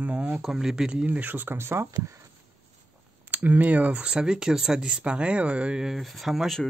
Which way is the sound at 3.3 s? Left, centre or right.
Right.